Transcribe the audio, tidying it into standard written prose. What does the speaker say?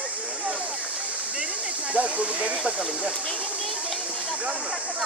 Gel koluklarını takalım gel. Derin değil, derin değil.